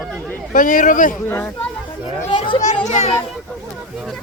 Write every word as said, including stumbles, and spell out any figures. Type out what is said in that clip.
Panie Roby.